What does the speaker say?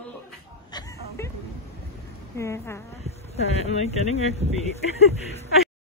Yeah. Sorry, I'm like getting her feet.